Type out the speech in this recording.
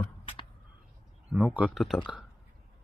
Ну, как-то так.